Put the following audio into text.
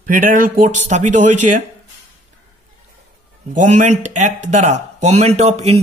Federal court স্থাপিত হয়েছে government act দ্বারা, গভর্নমেন্ট অফ।